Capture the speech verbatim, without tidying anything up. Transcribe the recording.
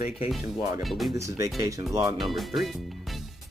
Vacation vlog. I believe this is vacation vlog number three.